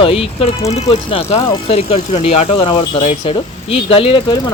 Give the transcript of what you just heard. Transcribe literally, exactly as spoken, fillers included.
ఇక్కడికి ముందుకు వచ్చినాక ఒకసారి ఇక్కడ చూడండి, ఈ ఆటో కనబడుతుంది రైట్ సైడ్. ఈ గల్లీలోకి వెళ్ళి మనం.